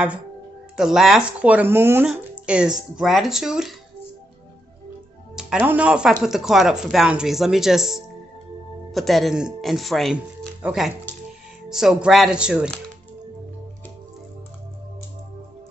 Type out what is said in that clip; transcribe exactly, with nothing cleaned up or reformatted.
The last quarter moon is gratitude. I don't know if I put the card up for boundaries. Let me just put that in, in frame. Okay. So gratitude.